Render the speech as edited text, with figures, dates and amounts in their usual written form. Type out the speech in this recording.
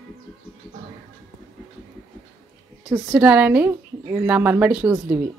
చూస్తున్నారండి, నా మన్మడి షూస్ ఇవి.